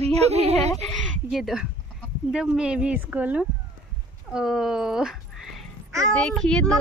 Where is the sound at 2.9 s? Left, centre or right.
Right.